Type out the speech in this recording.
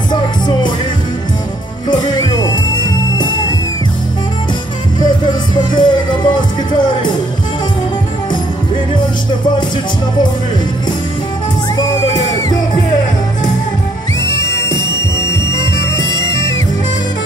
Saksu in klavirju, Peter Smrdelj na bas kitari in Jan Štefančič na bobnih. Z mano je D5!